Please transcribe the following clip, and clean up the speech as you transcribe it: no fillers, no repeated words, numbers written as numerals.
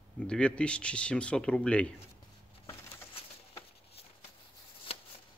2700 рублей.